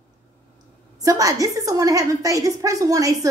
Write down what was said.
Somebody, this is someone having faith. This person want a